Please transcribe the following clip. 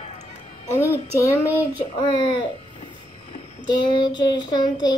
Any damage or something.